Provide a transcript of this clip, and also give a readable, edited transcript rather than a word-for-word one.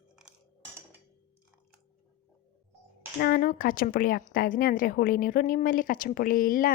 ನಾನು ಕಾಚಂಪುಳಿ ಹಾಕ್ತಾಯಿದ್ದೀನಿ, ಅಂದರೆ ಹುಳಿ ನೀರು. ನಿಮ್ಮಲ್ಲಿ ಕಾಚಂಪುಳಿ ಇಲ್ಲ.